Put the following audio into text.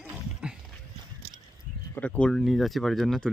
কটা কুল নিয়ে যাচ্ছি বাড়ির জন্য। তুলে।